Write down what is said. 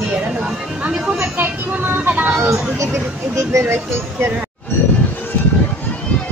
Ano? Mami ko, 5:30 mo mga kailangan. Oo, individual picture.